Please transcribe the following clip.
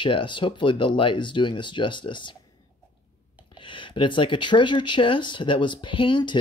Chest. Hopefully the light is doing this justice. But it's like a treasure chest that was painted.